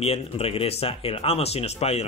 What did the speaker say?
Regresa el Amazing Spider.